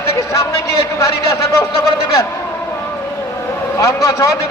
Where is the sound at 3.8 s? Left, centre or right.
Left.